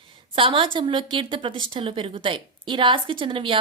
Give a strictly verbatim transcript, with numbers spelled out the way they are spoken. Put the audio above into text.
సమాజంలో కీర్తి ప్రతిష్టలు పెరుగుతాయి. ఈ రాశికి చెందిన.